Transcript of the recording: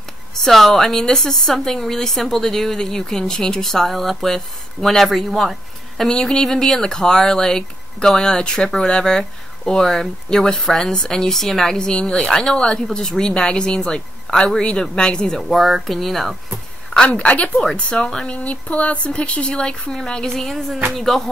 So, I mean, this is something really simple to do that you can change your style up with whenever you want. I mean, you can even be in the car, like, going on a trip or whatever, or you're with friends and you see a magazine. Like, I know a lot of people just read magazines. Like, I read magazines at work, and, you know, I get bored. So, I mean, you pull out some pictures you like from your magazines, and then you go home.